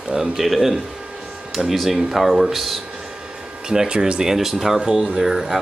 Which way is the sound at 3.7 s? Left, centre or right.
Centre.